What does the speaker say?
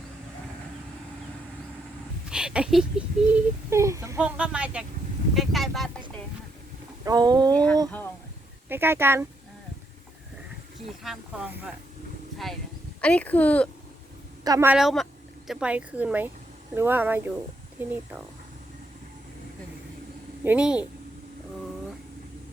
สมพงษ์ก็มาจากใกล้ๆบ้านแม่แตงอะ โอ้ ที่อ่างทองอะ ใกล้ๆกัน เออขี่ข้ามคลองก็ใช่เลย อันนี้คือกลับมาแล้วมาจะไปคืนไหม หรือว่ามาอยู่ที่นี่ต่อ ก็อยู่นี่ อยู่นี่ อ๋อ